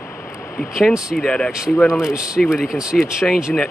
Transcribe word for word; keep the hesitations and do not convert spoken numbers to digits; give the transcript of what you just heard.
You can see that actually. Wait on, let me see whether you can see a change in that.